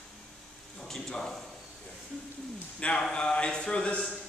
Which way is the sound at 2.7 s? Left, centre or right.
Centre.